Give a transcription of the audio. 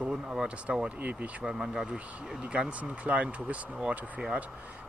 Schon, aber das dauert ewig, weil man da durch die ganzen kleinen Touristenorte fährt.